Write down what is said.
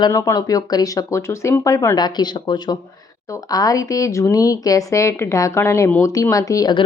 કલરનો પણ ઉપયોગ કરી શકો છો, સિમ્પલ પણ રાખી શકો છો. તો આ રીતે જૂની કેસેટ, ઢાંકણ અને મોતીમાંથી અગર.